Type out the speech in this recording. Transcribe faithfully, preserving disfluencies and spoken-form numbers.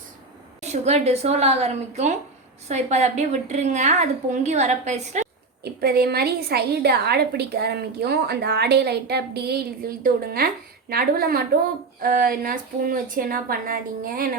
Sugar dissolve ஆக ஆரம்பிக்கும். So இப்போ அதை அப்படியே விட்டுருங்க. அது பொங்கி வர பேஸ்ட்டு இப்போ இதே மாதிரி சைடு ஆடை பிடிக்க ஆரம்பிக்கும். அந்த ஆடையை லைட்டாக அப்படியே இழுத்து இழுத்து விடுங்க. நடுவில் மட்டும் என்ன ஸ்பூன் வச்சு என்ன பண்ணாதீங்க. ஏன்னா.